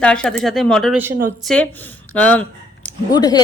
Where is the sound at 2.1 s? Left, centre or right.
Centre.